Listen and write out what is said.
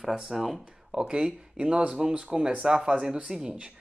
Fração, ok? E nós vamos começar fazendo o seguinte.